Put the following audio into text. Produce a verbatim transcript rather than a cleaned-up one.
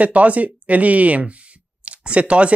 Cetose, ele... Cetose.